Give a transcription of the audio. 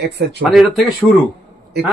এক সাইজ। মানে এটা থেকে শুরু।